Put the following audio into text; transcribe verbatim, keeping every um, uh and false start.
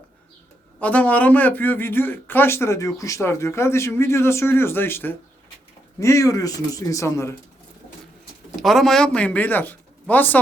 Adam arama yapıyor, video kaç lira diyor kuşlar diyor. Kardeşim videoda söylüyoruz da işte. Niye yoruyorsunuz insanları? Arama yapmayın beyler. WhatsApp.